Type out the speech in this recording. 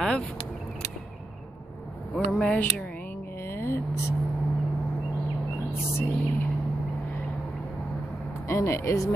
We're measuring it. Let's see. And it is